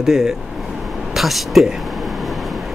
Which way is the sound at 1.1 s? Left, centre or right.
Centre.